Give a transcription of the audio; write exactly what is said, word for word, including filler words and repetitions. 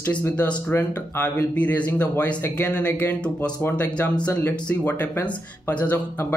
With the student, I will be raising the voice again and again to postpone the examination. Let's see what happens. But as of, but.